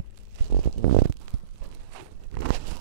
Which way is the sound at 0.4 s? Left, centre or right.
Right.